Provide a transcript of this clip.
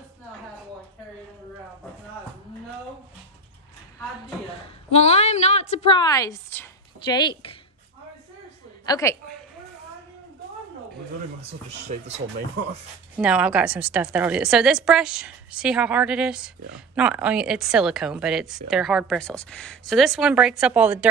Now how do I carry it around? And I have no idea. Well, I am not surprised, Jake. I mean, seriously. Okay. I haven't even gone nowhere. You literally might as well just shave this whole mane off. No, I've got some stuff that'll do it. So this brush, see how hard it is? Yeah. Not, I mean, it's silicone, but they're hard bristles. So this one breaks up all the dirt.